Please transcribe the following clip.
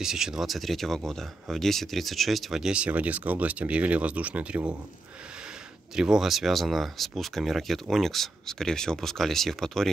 2023 года. В 10:36 в Одессе, в Одесской области объявили воздушную тревогу. Тревога связана с пусками ракет «Оникс». Скорее всего, пускались Евпатории.